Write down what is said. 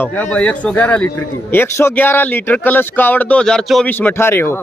भाई 111 लीटर की। 111 लीटर कलश कावड़ 2024 में ठहरे हो।